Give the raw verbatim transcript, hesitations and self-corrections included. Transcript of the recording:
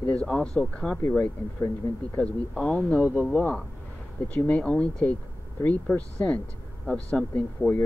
It is also copyright infringement because we all know the law that you may only take three percent of something for your.